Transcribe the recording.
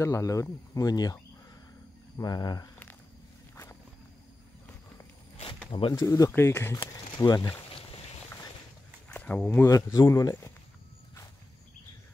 Rất là lớn, mưa nhiều mà vẫn giữ được cái vườn này. Cả mùa mưa là run luôn đấy.